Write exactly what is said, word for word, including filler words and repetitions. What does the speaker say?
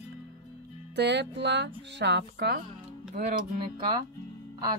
Тепла шапка виробника.